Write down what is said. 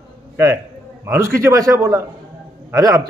काय माणुसकीची भाषा बोला. अरे आमच्या.